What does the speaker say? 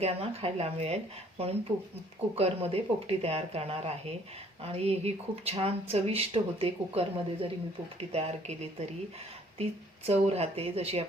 सगळ्यांना खायला मिळेल म्हणून कुकरमध्ये पोपटी तयार करणार आहे. आणि ही खूप छान चविष्ट होते. कुकरमध्ये जरी मी पोपटी तयार केली तरी ती चव राहते जशी.